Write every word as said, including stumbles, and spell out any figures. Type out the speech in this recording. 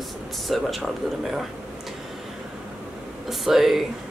It's so much harder than a mirror. So.